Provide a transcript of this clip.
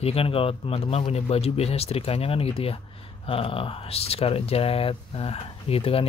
Jadi kan kalau teman-teman punya baju biasanya setrikanya kan gitu ya, sekarang jeret, nah gitu kan.